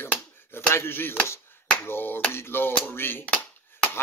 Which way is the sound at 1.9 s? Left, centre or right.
Left.